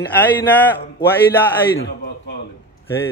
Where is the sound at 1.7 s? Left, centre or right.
Left.